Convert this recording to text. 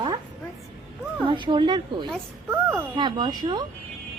তোমার শোল্ডার কই? হ্যাঁ, বসো।